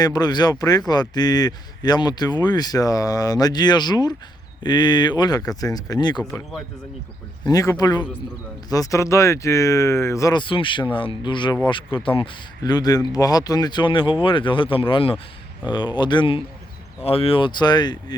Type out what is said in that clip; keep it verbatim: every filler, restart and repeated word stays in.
Взяв приклад, і я мотивуюся. Надія Жур і Ольга Кацинська, Нікополь. Не забувайте за Нікополь. Нікополь Там теж страдають. Застрадають, е, зараз Сумщина, дуже важко, там люди багато не цього не говорять, але там реально е, один авіоцей.